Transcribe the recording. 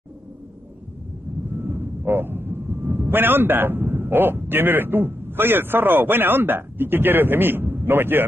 Oh. Buena onda. Oh, ¿quién eres tú? Soy el zorro Buena Onda. ¿Y qué quieres de mí? No me queda